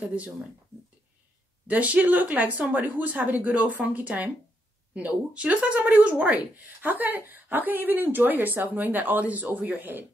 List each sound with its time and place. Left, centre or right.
1.7 s speech: right